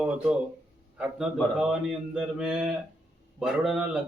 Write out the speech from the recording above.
હતો. હાથના દુખાવાની અંદર મેં બરોડાના.